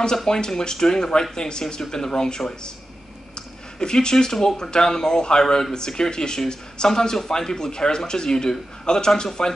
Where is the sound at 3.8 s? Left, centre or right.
Left.